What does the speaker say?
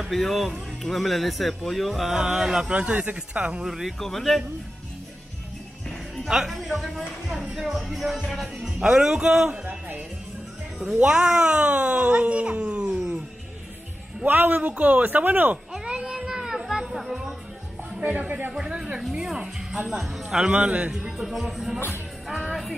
Pidió una milanesa de pollo a la plancha, dice que estaba muy rico. Mande. A ver, Bebuco. ¡Wow! ¡Wow, Bebuco! ¿Está bueno? Pero quería guardar el mío. Alma, le. Ah, sí.